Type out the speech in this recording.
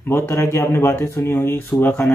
बहुत तरह की आपने बातें सुनी होगी, सूखा खाना।